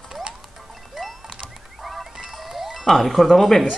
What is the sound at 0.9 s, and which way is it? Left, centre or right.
Music, centre.